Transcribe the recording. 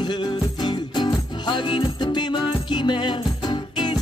Heard of you hugging up the big marquee man.